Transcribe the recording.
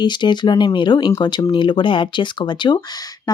ఈ స్టేజ్లోనే మీరు ఇంకొంచెం నీళ్ళు కూడా యాడ్ చేసుకోవచ్చు.